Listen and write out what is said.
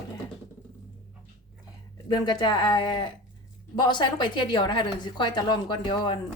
เดือนก็จะ บ่เอาใส่ลงไปเที่ยเดียวนะคะเดือนสิค่อยตะล่อมก่อนเดี๋ยว